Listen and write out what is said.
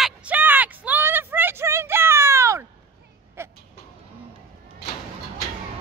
Check! Slow the freight train down!